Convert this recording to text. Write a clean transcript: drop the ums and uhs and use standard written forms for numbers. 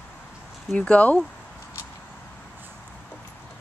You go.